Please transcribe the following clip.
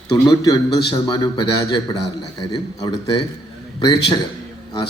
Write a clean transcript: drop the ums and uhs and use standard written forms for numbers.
99% പരാജയപ്പെടാറില്ല. കാര്യം അവിടുത്തെ പ്രേക്ഷകർ ആ.